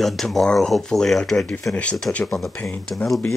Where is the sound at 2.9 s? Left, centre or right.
Left.